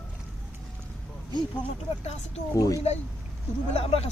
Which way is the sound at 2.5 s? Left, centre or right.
Left.